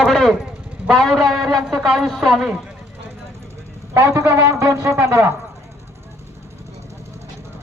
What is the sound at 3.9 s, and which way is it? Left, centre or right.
A man's voice, right.